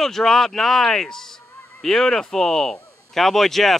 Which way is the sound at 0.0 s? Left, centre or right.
Centre.